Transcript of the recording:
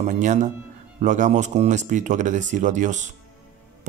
Mañana lo hagamos con un espíritu agradecido a Dios.